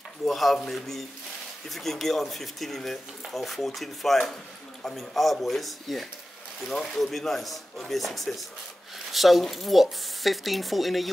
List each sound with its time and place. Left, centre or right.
0.2 s speech: centre